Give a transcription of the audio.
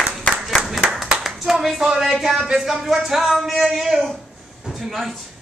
Tommy's Holiday Camp is coming to a town near you tonight.